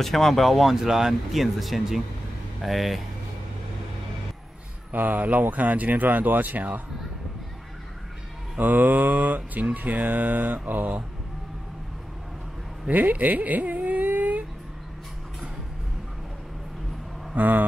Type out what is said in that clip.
千万不要忘记了按电子现金。哎，啊，让我看看今天赚了多少钱啊？今天哦，哎哎哎，嗯。